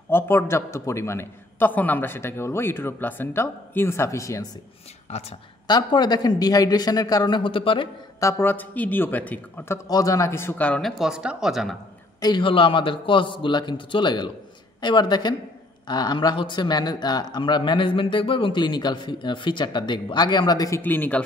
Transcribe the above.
অপর্যাপ্ত পরিমাণে, তখন আমরা সেটাকে বলবো ইউটেরোপ্লাসেন্টাল ইনসাফিসিয়েন্সি। আচ্ছা, তারপরে দেখেন ডিহাইড্রেশনের কারণে হতে পারে, তারপর আছে ইডিওপ্যাথিক, অর্থাৎ অজানা কিছু কারণে, কজটা অজানা। এই হলো আমাদের কজগুলা কিন্তু চলে গেল। এবার দেখেন আমরা হচ্ছে আমরা ম্যানেজমেন্ট দেখবো এবং ক্লিনিক্যাল ফিচারটা দেখবো। আগে আমরা দেখি ক্লিনিক্যাল।